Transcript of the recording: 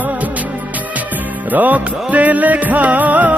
রক্তে লেখা।